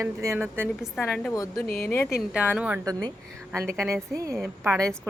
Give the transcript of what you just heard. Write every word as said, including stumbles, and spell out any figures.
నేను తినిపిస్తానంటే వద్దు నేనే తింటాను అంటుంది. అందుకనేసి పడేసుకు.